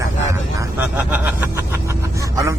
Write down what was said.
อาหารนะ เอาน้ำ